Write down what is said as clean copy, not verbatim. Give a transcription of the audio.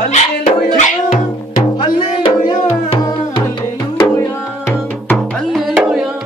Hallelujah, hallelujah, hallelujah, hallelujah.